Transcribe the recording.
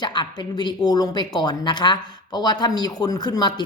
จะอัดเป็นวิดีโอลงไปก่อนนะคะ เพราะว่าถ้ามีคนขึ้นมาติด